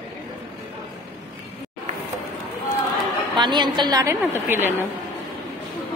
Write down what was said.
पानी अंकल ला रहे ना तो पी लेना।